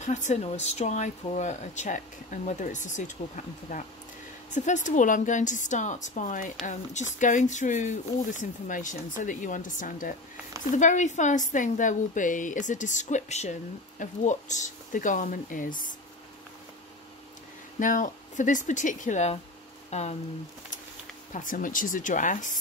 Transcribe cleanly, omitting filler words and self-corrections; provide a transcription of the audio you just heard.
pattern or a stripe or a check, and whether it's a suitable pattern for that. So first of all, I'm going to start by just going through all this information so that you understand it. So the very first thing there will be is a description of what the garment is. Now, for this particular pattern, which is a dress,